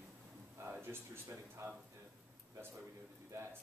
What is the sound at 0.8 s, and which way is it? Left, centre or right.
Speech, right.